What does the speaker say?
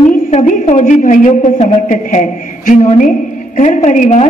सभी फौजी भाइयों को समर्पित है, जिन्होंने घर परिवार।